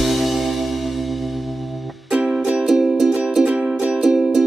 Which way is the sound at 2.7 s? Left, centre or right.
Centre.